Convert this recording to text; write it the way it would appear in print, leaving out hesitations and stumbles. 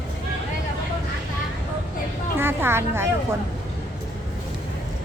น่าทานค่ะทุกคน